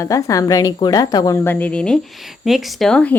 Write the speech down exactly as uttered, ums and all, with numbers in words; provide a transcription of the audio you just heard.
ಸಾಂಬ್ರಾಣಿ ಕೂಡ ತಗೊಂಡು ಬಂದಿದ್ದೀನಿ. ನೆಕ್ಸ್ಟ್.